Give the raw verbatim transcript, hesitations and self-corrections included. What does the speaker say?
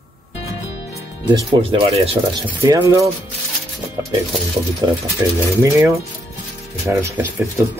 Después de varias horas enfriando, lo tapé con un poquito de papel de aluminio. Fijaros qué aspecto.